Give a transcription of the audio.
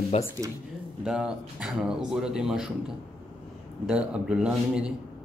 بس کوي. دا وګوره دې ماشوم ته، دا عبدالله نومې دی.